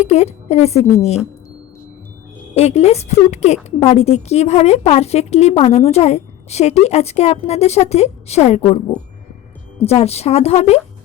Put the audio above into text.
কেকের রেসিপি নিয়ে। Eggless fruit cake বাড়িতে কিভাবে পারফেক্টলি বানানো যায় সেটি আজকে আপনাদের সাথে শেয়ার করব, যার স্বাদ হবে।